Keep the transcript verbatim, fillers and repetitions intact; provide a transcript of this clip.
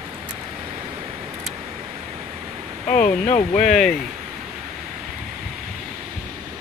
Oh, no way.